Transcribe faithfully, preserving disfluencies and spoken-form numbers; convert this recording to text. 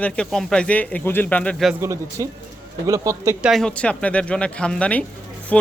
আপনাদেরকে কম প্রাইসে এই গুজিল ব্র্যান্ডের ড্রেসগুলো দিচ্ছি। এগুলো প্রত্যেকটাই হচ্ছে আপনাদের জন্য খানদানি।